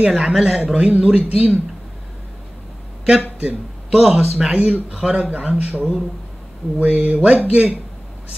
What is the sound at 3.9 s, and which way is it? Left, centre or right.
Speech, centre.